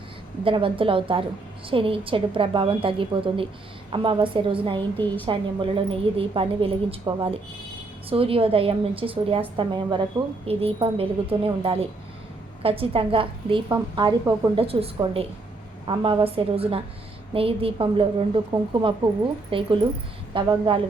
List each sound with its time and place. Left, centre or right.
0.4 s a woman's voice: right